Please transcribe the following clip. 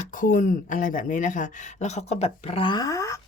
คุณอะไรแบบนี้นะคะ แล้วเขาก็แบบรัก